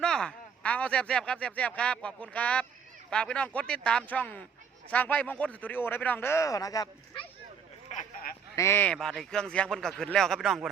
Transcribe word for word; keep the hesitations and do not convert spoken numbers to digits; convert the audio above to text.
เนาะเอาเอาแซ่บๆครับแซ่บๆครับขอบคุณครับฝากพี่น้องกดติดตามช่องสร้างไฟมงคลสตูดิโอนะพี่น้องเด้อนะครับ นี่บาดนี้เครื่องเสียงเพิ่นก็ขึ้นแล้วครับพี่น้อง。